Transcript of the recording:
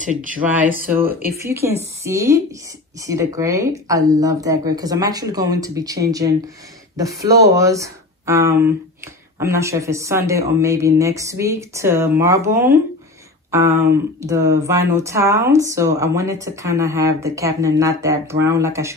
To dry. So if you can see the gray? I love that gray because I'm actually going to be changing the floors. I'm not sure if it's Sunday or maybe next week to marble, the vinyl tile. So I wanted to kind of have the cabinet not that brown like I showed.